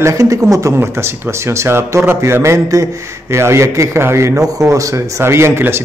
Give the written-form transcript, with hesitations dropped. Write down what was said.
¿La gente cómo tomó esta situación? ¿Se adaptó rápidamente? ¿Había quejas, había enojos? ¿Sabían que la situación